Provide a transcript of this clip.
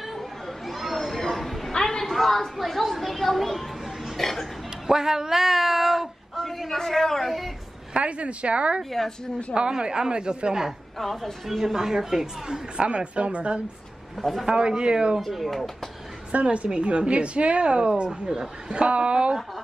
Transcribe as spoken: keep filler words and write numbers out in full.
I'm in cosplay. Don't video me. Well, hello. She's in the shower. Patty's in the shower? Yeah, she's in the shower. Oh, I'm gonna, I'm gonna go film her. Oh, I thought she had my hair fixed. I'm gonna film her. How are you? So nice to meet you. I'm You good. too. Oh.